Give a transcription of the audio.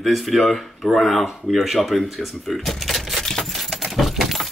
This video, but right now we go shopping to get some food.